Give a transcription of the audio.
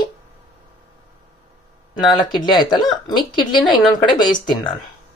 4 ಇಡ್ಲಿ ಆಯ್ತಲ್ಲ, ಮಿಕ್ಕ ಇಡ್ಲಿನ ಇನ್ನೊಂದು ಕಡೆ ಬೇಯಿಸ್ತೀನಿ ನಾನು.